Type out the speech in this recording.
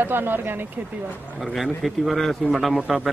تہانوں آرگینک کھیتی بارے؟ آرگینک کھیتی بارے اسیں ماڑا موٹا۔